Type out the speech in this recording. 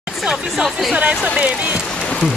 Sophie, Sophie, so that's a baby.